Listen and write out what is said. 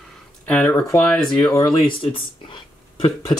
And it requires you, or at least it's